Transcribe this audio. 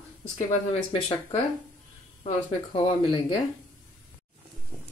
उसके बाद हम इसमें शक्कर और उसमें खोआ मिलेंगे।